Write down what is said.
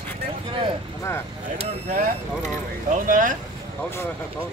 అవునా? అవును.